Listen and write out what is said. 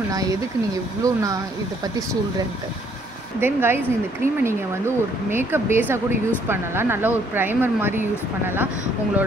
நான் எதுக்கு நீங்கள் இவ்வளோ நான் இதை பற்றி சொல்கிறேன்ட்டு. தென் கைஸ், இந்த க்ரீமை நீங்கள் வந்து ஒரு மேக்கப் பேஸாக கூட யூஸ் பண்ணலாம். நல்லா ஒரு ப்ரைமர் மாதிரி யூஸ் பண்ணலாம். உங்களோட.